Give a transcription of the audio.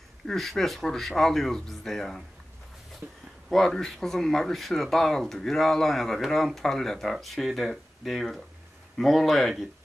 3-5 kuruş alıyoruz biz de yani. Var üç kızım var, üçü de dağıldı. Biri Alanya'da, biri Antalya'da, şeyde değil, Muğla'ya gitti.